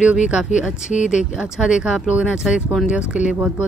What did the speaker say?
Video भी काफ़ी अच्छा देखा आप लोगों ने, अच्छा रिस्पॉन्ड दिया, उसके लिए बहुत बहुत।